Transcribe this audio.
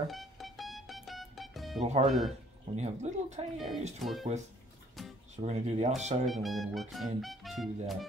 A little harder when you have little tiny areas to work with. So we're going to do the outside, and we're going to work into that.